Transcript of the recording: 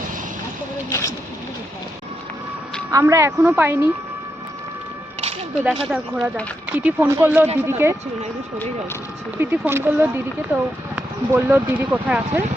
আমরা এখনো পাইনি, তো দেখা যাক, ঘোরা যাক। প্রীতি ফোন করলো দিদিকে, প্রীতি ফোন করলো দিদিকে, তো বললো দিদি কোথায় আছে।